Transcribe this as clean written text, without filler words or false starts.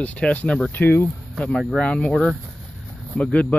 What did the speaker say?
This is test number 2 of my ground mortar. My good buddy.